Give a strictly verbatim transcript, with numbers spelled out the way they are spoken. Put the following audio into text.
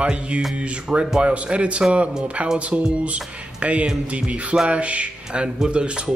I use Red BIOS Editor, More Power Tools, A M D B Flash, and with those tools,